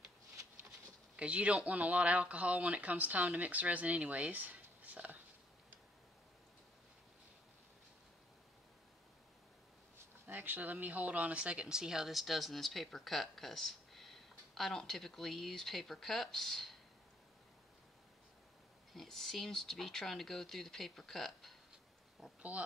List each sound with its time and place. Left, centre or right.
1.1 s speech: right
10.2 s speech: right; by 16.7 s centre
18.9 s speech: centre
22.5 s speech: right